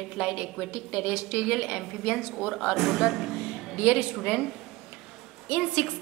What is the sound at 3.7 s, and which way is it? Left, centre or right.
Speech, right.